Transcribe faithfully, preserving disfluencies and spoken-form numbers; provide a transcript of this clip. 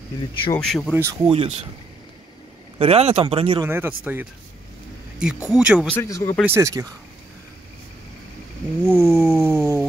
Или что вообще происходит? Реально там бронированный этот стоит. И куча, вы посмотрите, сколько полицейских. Воу.